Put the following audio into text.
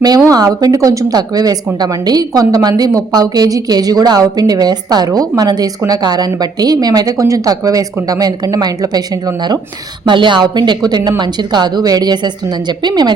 మేము ఆవపిండి కొంచెం తక్కువే వేసుకుంటామండి. కొంతమంది ముప్పావు కేజీ, కేజీ కూడా ఆవపిండి వేస్తారు మనం తీసుకున్న కారాన్ని బట్టి. మేమైతే కొంచెం తక్కువే వేసుకుంటాము, ఎందుకంటే మా ఇంట్లో పేషెంట్లు ఉన్నారు. మళ్ళీ ఆవపిండి ఎక్కువ తినడం మంచిది కాదు, వేడి చేసేస్తుందని చెప్పి మేమైతే.